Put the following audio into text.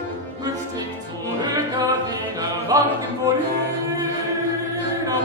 Möcht ich zurück wieder wanken wohin.